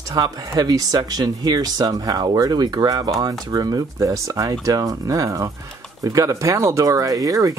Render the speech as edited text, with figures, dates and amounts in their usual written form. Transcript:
Top heavy section here somehow. Where do we grab on to remove this? I don't know. We've got a panel door right here. We